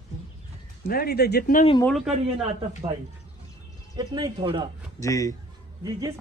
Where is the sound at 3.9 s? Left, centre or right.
Centre.